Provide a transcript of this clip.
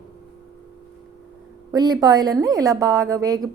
ఉల్లిపాయలన్నీ ఇలా బాగా వేగి.